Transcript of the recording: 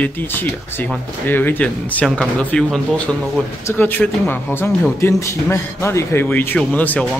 接地气啊，喜欢，也有一点香港的 feel，很多层楼诶。这个确定吗？好像没有电梯咩？那里可以委屈我们的小王。